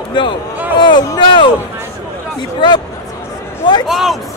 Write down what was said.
No. Oh no! He broke. What? Oh!